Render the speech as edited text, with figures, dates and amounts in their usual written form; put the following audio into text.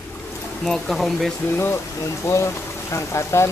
Mau ke home base dulu, ngumpul angkatan.